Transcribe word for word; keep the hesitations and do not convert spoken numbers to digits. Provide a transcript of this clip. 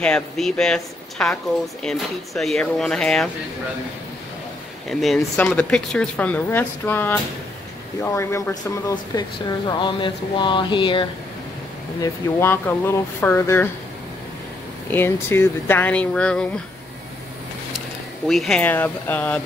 Have the best tacos and pizza you ever want to have. And then some of the pictures from the restaurant. You all remember some of those pictures are on this wall here. And if you walk a little further into the dining room, we have uh,